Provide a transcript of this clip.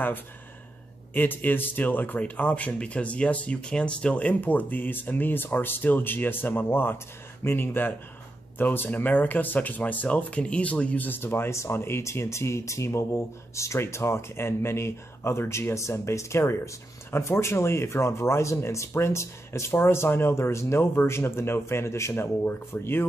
It is still a great option because yes, you can still import these, and these are still GSM unlocked, meaning that those in America, such as myself, can easily use this device on AT&T, T-Mobile, Straight Talk, and many other GSM-based carriers. Unfortunately, if you're on Verizon and Sprint, as far as I know, there is no version of the Note Fan Edition that will work for you.